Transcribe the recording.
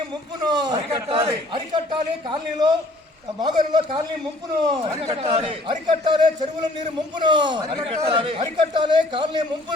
ముంపును అరికట్టాలి. కాలనీలో బాగోలులో కాలనీ ముంపును అరికట్టాలి. చెరువుల నీరు ముంపును అరికట్టాలి. కాలనీ ముంపు.